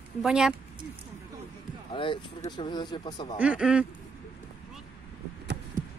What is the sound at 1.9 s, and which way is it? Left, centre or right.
Speech, centre.